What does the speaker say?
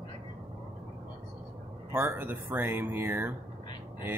Part of the frame here.